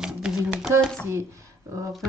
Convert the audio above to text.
divinității.